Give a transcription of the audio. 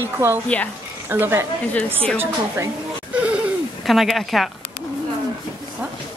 Equal. Yeah. I love it. It's just cute. Such a cool thing. Can I get a cat? What?